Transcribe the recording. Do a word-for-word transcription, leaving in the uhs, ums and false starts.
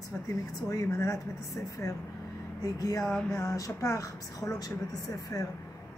צוותים מקצועיים, הנהלת בית הספר, הגיעה מהשפ"ח, פסיכולוג של בית הספר.